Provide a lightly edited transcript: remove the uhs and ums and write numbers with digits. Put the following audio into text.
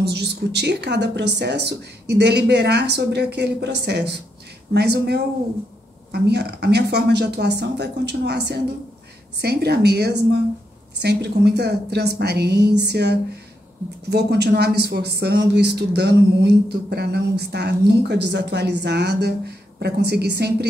Discutir cada processo e deliberar sobre aquele processo. Mas a minha forma de atuação vai continuar sendo sempre a mesma, sempre com muita transparência. Vou continuar me esforçando, estudando muito para não estar nunca desatualizada, para conseguir sempre.